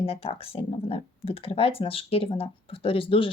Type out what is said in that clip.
Не так сильно вона відкривається на шкірі, вона, повторюсь, дуже.